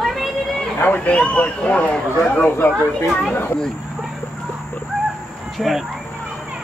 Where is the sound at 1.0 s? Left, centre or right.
Left.